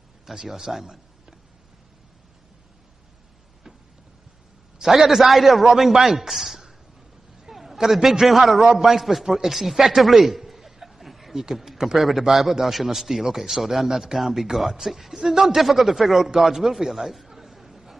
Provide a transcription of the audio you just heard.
That's your assignment. So I got this idea of robbing banks. Got this big dream how to rob banks effectively. You can compare with the Bible, thou shalt not steal. Okay, so then that can't be God. See, it's not difficult to figure out God's will for your life.